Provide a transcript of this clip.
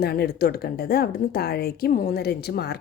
എടുത്തു കൊടുക്കേണ്ടത്. അവിടുന്ന് താഴേക്ക് 3.5 ഇഞ്ച് മാർക്ക്.